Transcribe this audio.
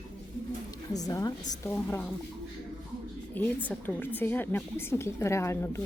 За 100 грам. І це Турція. М'якусінький, реально дуже.